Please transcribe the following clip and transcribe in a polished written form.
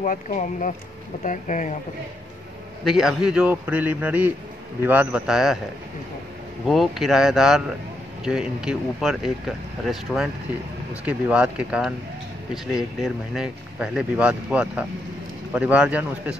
विवाद का मामला बताया गया है यहाँ पर। देखिए, अभी जो प्रिलिमिनरी विवाद बताया है वो किराएदार जो इनके ऊपर एक रेस्टोरेंट थी उसके विवाद के कारण पिछले 1-1.5 महीने पहले विवाद हुआ था। परिवारजन उस पर।